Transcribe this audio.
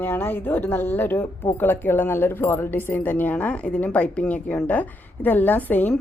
ഇതൊരു നല്ലൊരു പൂക്കളൊക്കെയുള്ള നല്ലൊരു ഫ്ലോറൽ ഡിസൈൻ തന്നെയാണ്. ഇതിനും പൈപ്പിംഗ് ഒക്കെ ഉണ്ട്. ഇതെല്ലാം സെയിം.